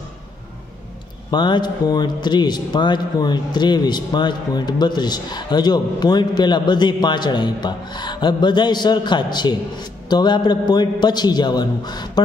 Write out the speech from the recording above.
5.30, 5.23, 5.32. હવે જો પોઈન્ટ પહેલાં બધે પાંચડા આપ્યા, હવે બધાય સરખા જ છે, તો હવે આપણે પોઈન્ટ પછી જવાનું. પણ.